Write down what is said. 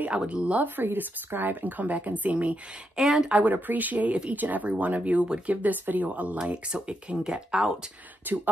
I would love for you to subscribe and come back and see me. And I would appreciate if each and every one of you would give this video a like so it can get out to